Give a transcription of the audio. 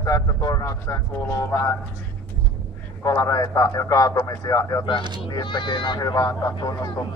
Että turnaukseen kuuluu vähän kolareita ja kaatumisia, joten niistäkin on hyvä antaa tunnustuksia.